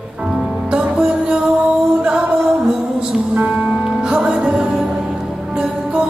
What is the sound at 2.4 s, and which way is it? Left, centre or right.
Music, centre.